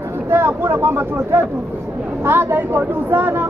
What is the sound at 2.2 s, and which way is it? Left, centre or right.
Speech, right.